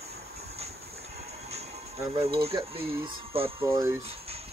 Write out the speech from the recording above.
And then we'll get these bad boys.